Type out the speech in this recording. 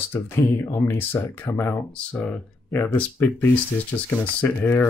Of the Omniset come out. So yeah, this big beast is just going to sit here.